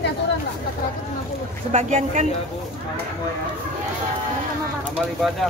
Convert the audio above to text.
Sebagian kan Amal ibadah.